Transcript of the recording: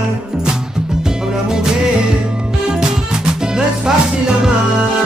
A una mujer no es fácil amar.